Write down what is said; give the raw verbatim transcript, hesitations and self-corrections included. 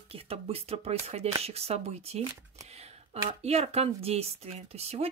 Каких-то быстро происходящих событий. И аркан действия. То есть сегодня